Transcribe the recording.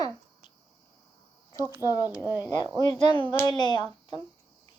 Çok zor oluyor öyle. O yüzden böyle yaptım.